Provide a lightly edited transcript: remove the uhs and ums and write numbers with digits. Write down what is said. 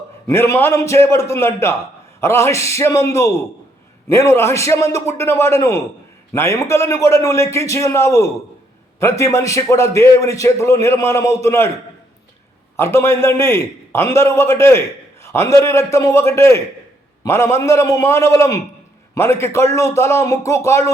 నిర్మాణం చేయబడుతుందంట. రహస్యమందు, నేను రహస్యమందు పుట్టినవాడను, నా ఎముకలను కూడా నువ్వు లెక్కించి ఉన్నావు. ప్రతి మనిషి కూడా దేవుని చేతిలో నిర్మాణం అవుతున్నాడు. అర్థమైందండి? అందరూ ఒకటే, అందరి రక్తము ఒకటే. మనమందరము మానవులం. మనకి కళ్ళు, తల, ముక్కు, కాళ్ళు.